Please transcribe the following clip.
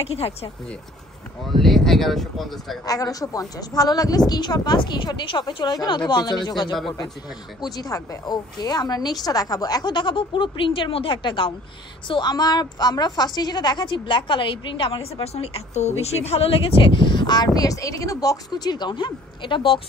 একই থাকছে। জি, অনলি 1150 টাকা। 1150। ভালো লাগলে স্ক্রিনশট বা স্ক্রিনশট দিয়ে শপে চলে আসবেন অথবা অনলাইনে যোগাযোগ করবেন। কুচি থাকবে। কুচি থাকবে। ওকে, আমরা নেক্সটটা দেখাবো। এখন দেখাবো পুরো প্রিন্টের মধ্যে একটা গাউন। সো আমরা ফার্স্টে যেটা দেখাচ্ছি ব্ল্যাক কালার, এই প্রিন্ট আমার কাছে পার্সোনালি এত বেশি ভালো লেগেছে। আর ভিউয়ার্স, এটা কিন্তু বক্স কুচির গাউন। হ্যাঁ, এটা বক্স।